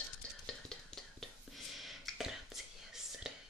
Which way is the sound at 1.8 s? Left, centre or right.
Centre.